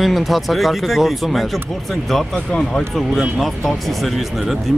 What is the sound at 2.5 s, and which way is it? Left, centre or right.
Speech, centre.